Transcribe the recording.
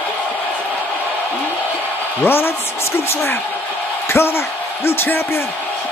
Rollins, scoop slam. Cover, new champion.